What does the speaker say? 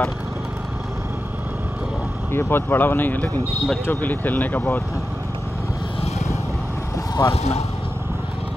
तो ये बहुत बड़ा नहीं है, लेकिन बच्चों के लिए खेलने का बहुत है इस पार्क में।